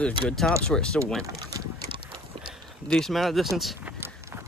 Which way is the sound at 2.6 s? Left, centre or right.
Centre.